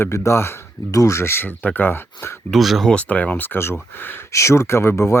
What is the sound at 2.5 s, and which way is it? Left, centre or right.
Speech, centre.